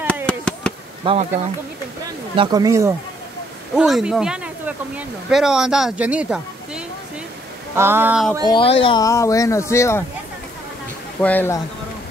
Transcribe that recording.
Vamos acá. Comí temprano. ¿No has comido? Uy, no. Pipiana estuve comiendo. Pero anda llenita. Sí, sí. Ah, oiga, ah, bueno, sí va. Puela.